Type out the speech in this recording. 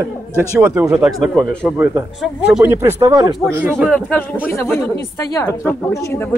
Для чего ты уже так знакомишь? Чтобы это, чтобы не приставали, что ли? Чтобы, скажем, мужчина, вы тут не стояли. Мужчина, вы